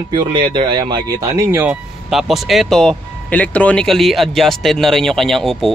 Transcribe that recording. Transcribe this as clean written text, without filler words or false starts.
Pure leather, ayan, makikita ninyo. Tapos eto, electronically adjusted na rin yung kanyang upo.